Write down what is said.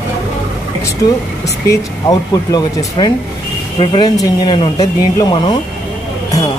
Next speech అవుట్పుట్లోకి వచ్చేసి friend, preference engine అని ఉంటుంది. దీంట్లో మనం